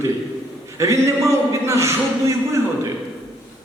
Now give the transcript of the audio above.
Він не мав від нас жодної вигоди.